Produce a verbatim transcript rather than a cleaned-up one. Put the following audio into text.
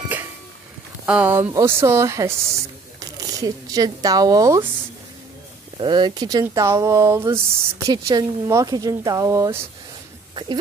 Um, also has kitchen towels, uh, kitchen towels, kitchen, more kitchen towels. Even.